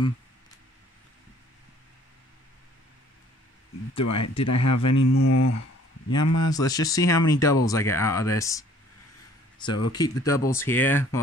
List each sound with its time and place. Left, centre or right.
4.0 s speech: left
4.9 s speech: left
6.5 s speech: centre
9.9 s speech: centre